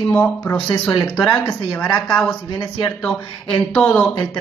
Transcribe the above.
Proceso electoral que se llevará a cabo, si bien es cierto, en todo el